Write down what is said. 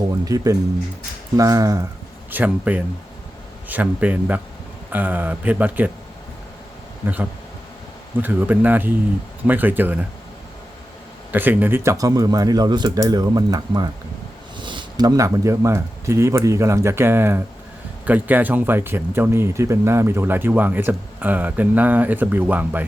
นที่เป็น หน้าแชมเปญ black paste basket นะครับ ก็ถือว่าเป็นหน้าที่ไม่เคยเจอนะ แต่สิ่งหนึ่งที่จับเข้ามือมานี่เรารู้สึกได้เลยว่ามันหนักมาก น้ำหนักมันเยอะมาก ทีนี้พอดีกำลังจะแก้ช่องไฟเข็มเจ้านี่ที่เป็นหน้า Meteorite ที่วาง S เป็นหน้า SW วางไป